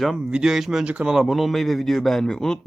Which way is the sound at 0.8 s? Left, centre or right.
Right.